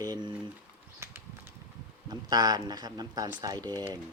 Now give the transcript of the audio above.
เป็น น้ำตาลนะครับ น้ำตาลทรายแดง